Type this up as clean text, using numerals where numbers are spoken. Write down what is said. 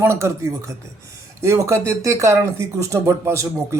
કરતી વખતે, એ વખતે તે કારણથી કૃષ્ણ ભટ્ટ પાસે મોકલ્યા.